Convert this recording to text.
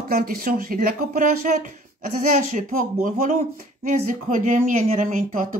Atlanti sausage lekaparását. Ez az első packból való. Nézzük, hogy milyen nyereményt tartok.